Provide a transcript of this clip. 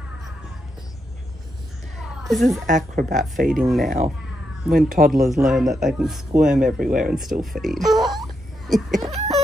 This is acrobat feeding now, when toddlers learn that they can squirm everywhere and still feed.